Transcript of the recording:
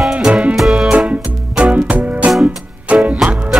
Humble. Matter.